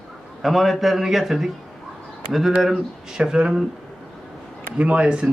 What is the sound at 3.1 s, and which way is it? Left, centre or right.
Speech, centre.